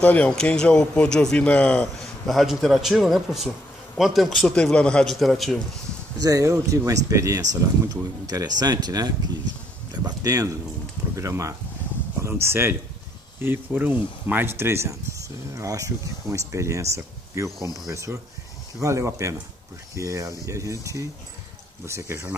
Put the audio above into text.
Batalhão. Quem já o pôde ouvir na Rádio Interativa, né, professor? Quanto tempo que o senhor teve lá na Rádio Interativa? Pois é, eu tive uma experiência lá muito interessante, né, que debatendo num programa Falando Sério, e foram mais de 3 anos. Eu acho que foi uma experiência, eu como professor, que valeu a pena, porque ali a gente, você que é jornalista,